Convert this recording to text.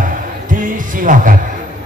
Disilahkan.